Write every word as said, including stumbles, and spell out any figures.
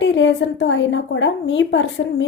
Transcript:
రీజన్తో అయినా కూడా మీ పర్సన్ మీ.